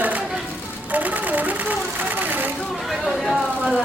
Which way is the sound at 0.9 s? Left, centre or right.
Right.